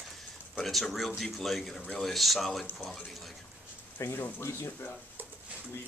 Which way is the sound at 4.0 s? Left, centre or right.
Left.